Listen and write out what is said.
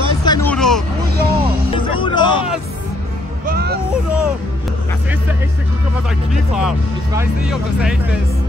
Da ist dein Udo! Udo! Ist Udo! Was? Was? Udo! Das ist der echte, guck doch mal sein Kiefer. Ich weiß nicht, ob das echt ist.